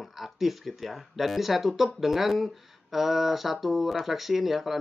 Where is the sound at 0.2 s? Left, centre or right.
Centre.